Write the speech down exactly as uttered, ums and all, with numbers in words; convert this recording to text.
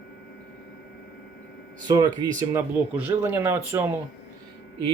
сорок вісім на блоку живлення на оцьому.